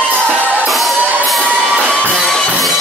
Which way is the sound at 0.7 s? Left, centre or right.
Centre.